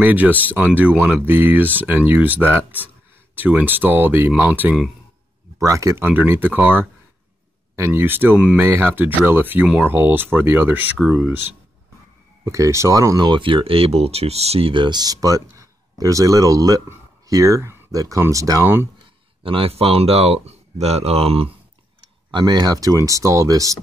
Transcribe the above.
May just undo one of these and use that to install the mounting bracket underneath the car. And you still may have to drill a few more holes for the other screws. Okay, so I don't know if you're able to see this, but there's a little lip here that comes down, and I found out that I may have to install this.